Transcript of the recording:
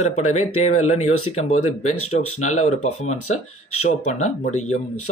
அவசரப்படவே தேவையில்லைன்னு யோசிக்கும் போது பென் ஸ்டோக்ஸ் நல்ல ஒரு பர்ஃபார்மன்ஸை ஷோ பண்ண முடியும்.